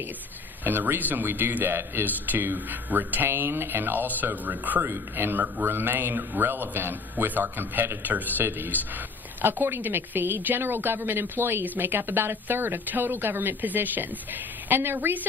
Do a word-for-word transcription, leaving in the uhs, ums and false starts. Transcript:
And the reason we do that is to retain and also recruit and remain relevant with our competitor cities. According to McPhee, general government employees make up about a third of total government positions. And their recent